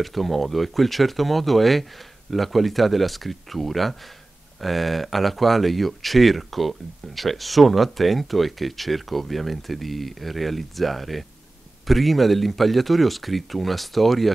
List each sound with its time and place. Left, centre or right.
0.0 s speech: centre